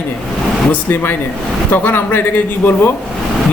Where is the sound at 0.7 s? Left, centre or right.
Left.